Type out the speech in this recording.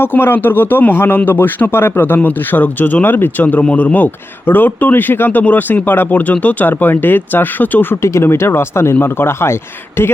মহকুমার অন্তর্গত মহানন্দ বৈষ্ণবপাড়ায় প্রধানমন্ত্রী সড়ক যোজনার বীরচন্দ্র মনুর মুখ রোড টু নিশিকান্ত মুরাসিং পাড়া পর্যন্ত 4.464 কিলোমিটার রাস্তা নির্মাণ করা হয়।